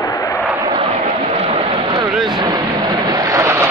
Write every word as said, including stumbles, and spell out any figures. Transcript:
There it is.